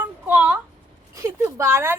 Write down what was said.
ক, কিন্তু বানান।